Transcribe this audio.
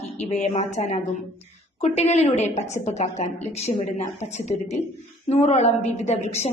ഇവയെ മാറ്റാനാകും. കുട്ടികളിലൂടെ പച്ചപ്പ് കാക്കാൻ ലക്ഷ്യമിടുന്ന പച്ചത്തുരുത്തിൽ 100ഓളം വിവിധ വൃക്ഷ.